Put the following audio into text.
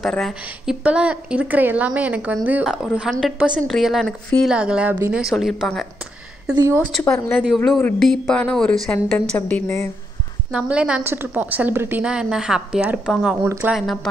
இப்போல்லாம் இருக்கிற எல்லாமே எனக்கு வந்து ஒரு 100% ரியலாக எனக்கு ஃபீல் ஆகலை அப்படின்னே சொல்லியிருப்பாங்க. இது யோசிச்சு பாருங்களேன், அது எவ்வளோ ஒரு டீப்பான ஒரு சென்டென்ஸ் அப்படின்னு. நம்மளே நினச்சிட்ருப்போம் செலிப்ரிட்டினா என்ன, ஹாப்பியாக இருப்பாங்க, அவங்களுக்குலாம் என்னப்பா.